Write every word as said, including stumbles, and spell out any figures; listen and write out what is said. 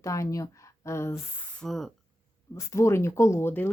Питанню з створенню колоди.